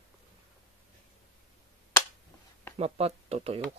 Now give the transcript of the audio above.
まあ、パッとと横。